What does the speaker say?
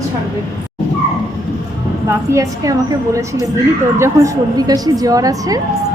ছাড়বে। বাপি আজকে আমাকে বলেছিল, মিলি তোর যখন সর্দি কাশি জ্বর আছে।